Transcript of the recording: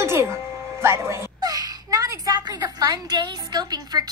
Do, by the way. Not exactly the fun day scoping for.